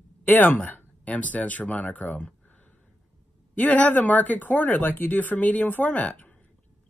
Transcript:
M. M stands for monochrome. You would have the market cornered like you do for medium format.